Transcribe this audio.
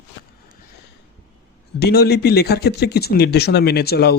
দিনলিপি লেখার ক্ষেত্রে কিছু নির্দেশনা মেনে চলা।